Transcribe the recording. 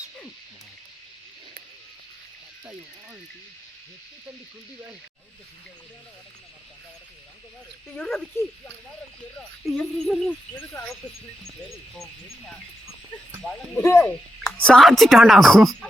சாச்சிட்டான்டா.